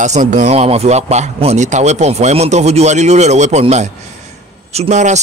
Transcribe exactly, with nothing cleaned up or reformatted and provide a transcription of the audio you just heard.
Lásán gan-an wọn máa fi wá pa wọn ní ta weapon fún ẹ mọ́ tó ń fojú wa rí lórí ọ̀rọ̀ weapon náà, ṣùgbọ́n ara.